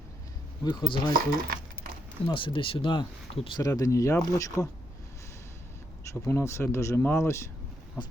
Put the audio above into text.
Выход з гайкою у нас іде сюди, тут всередині яблучко, щоб воно все дожималось.